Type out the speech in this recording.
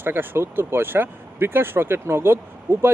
টাকা 70 পয়সা, বিকাশ, রকেট, নগদ, উপায়।